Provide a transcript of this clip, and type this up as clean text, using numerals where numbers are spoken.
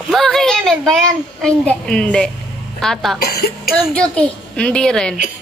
Bakit? ML ba yan? Ay, hindi. Hindi. Ata. Call of Duty. Hindi rin.